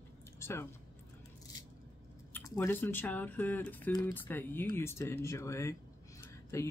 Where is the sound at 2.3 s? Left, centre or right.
Centre.